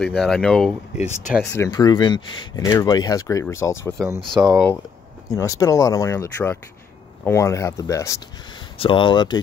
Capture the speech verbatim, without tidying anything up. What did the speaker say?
That I know is tested and proven, and everybody has great results with them. So, you know, I spent a lot of money on the truck. I wanted to have the best. So I'll update.